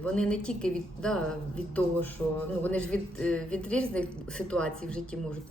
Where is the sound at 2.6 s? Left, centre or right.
Centre.